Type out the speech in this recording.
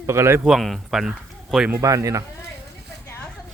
เปิ้นก็เลยพ่วงปันคนหมู่บ้านนี่เนาะ